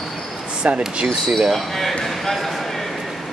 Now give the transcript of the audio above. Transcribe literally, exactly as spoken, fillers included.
Sounded juicy there.